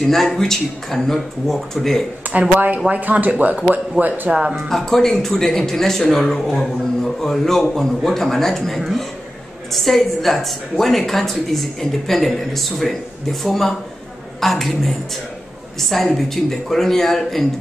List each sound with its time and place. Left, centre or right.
0.0 s speech: centre
2.3 s a sound: right
2.9 s speech: right
4.6 s a woman's voice: centre